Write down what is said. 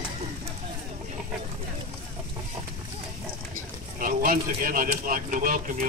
Once again, I'd just like to welcome you.